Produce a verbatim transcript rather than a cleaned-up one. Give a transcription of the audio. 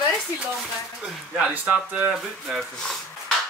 Waar is die lamp eigenlijk? Ja, die staat uh, buiten ergens.